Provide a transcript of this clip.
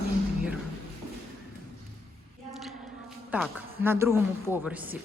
Двір. Так, на другому поверсі.